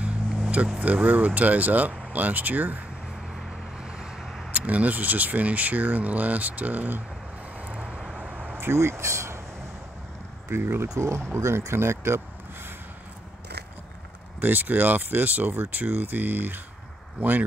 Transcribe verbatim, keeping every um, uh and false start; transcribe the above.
Took the railroad ties out last year, and this was just finished here in the last uh, few weeks. Be really cool. We're gonna connect up basically off this over to the winery.